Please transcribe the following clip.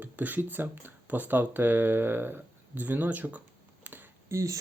Підпишіться, поставте дзвіночок. І